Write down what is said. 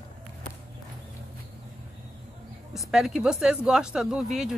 Espero que vocês gostem do vídeo.